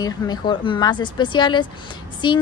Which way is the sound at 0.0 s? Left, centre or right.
Centre.